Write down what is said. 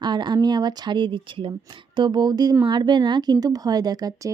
আর আমি আবার ছাড়িয়ে দিচ্ছিলাম। তো বৌদি মারবে না, কিন্তু ভয় দেখাচ্ছে।